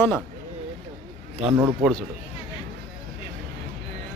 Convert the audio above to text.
అవునా? తన్నుడు పొడుసుడు.